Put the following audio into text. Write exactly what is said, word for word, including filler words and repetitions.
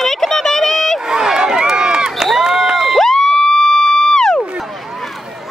Come on, baby! Woo!